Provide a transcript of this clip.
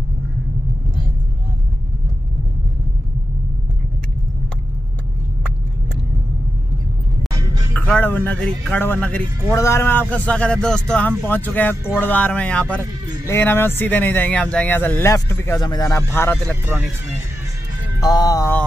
कड़व नगरी, कड़व नगरी कोटद्वार में आपका स्वागत है दोस्तों। हम पहुंच चुके हैं कोटद्वार में यहाँ पर, लेकिन हमें सीधे नहीं जाएंगे, हम जाएंगे यहाँ से लेफ्ट, because हमें जाना है भारत इलेक्ट्रॉनिक्स में।